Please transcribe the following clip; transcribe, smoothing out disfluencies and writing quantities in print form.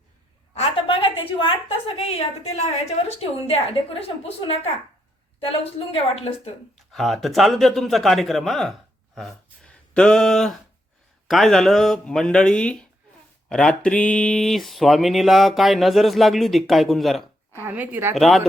आता बघा त्याची वाट तसं काही, आता त्याला याच्यावरच ठेवून द्या, डेकोरेशन पुसू नका, त्याला उचलून घ्या वाटलंच तर. हा, तर चालू द्या तुमचा कार्यक्रम. हा हा, तर काय झालं मंडळी, रात्री स्वामिनीला काय नजरच लागली होती काय कोण जरा? काय माहिती रात. रात.